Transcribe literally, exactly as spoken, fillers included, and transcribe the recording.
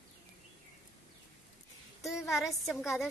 तुई वारस चमगादड़।